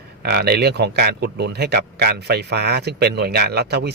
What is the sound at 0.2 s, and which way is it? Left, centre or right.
A man's voice, right.